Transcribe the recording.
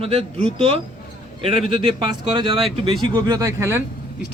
আপনাদের দ্রুত এটার ভিতর দিয়ে পাস করে। যারা একটু বেশি গভীরতায় খেলেন।